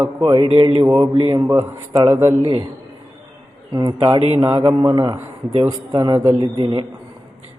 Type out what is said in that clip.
ಐಡಿಹಳ್ಳಿ ಹೋಬಳಿ ಎಂಬ ಸ್ಥಳದಲ್ಲಿ ತಾಡಿ ನಾಗಮ್ಮನ ದೇವಸ್ಥಾನದಲ್ಲಿದ್ದೀನಿ.